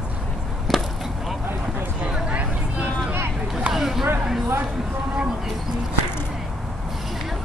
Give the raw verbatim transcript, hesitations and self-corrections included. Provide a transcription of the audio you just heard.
Deep breath and relax and throw normal, Casey.